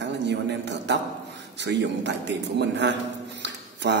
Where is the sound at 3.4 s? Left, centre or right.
Right.